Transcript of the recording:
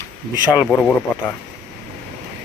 বিশাল বড় বড় পাতা।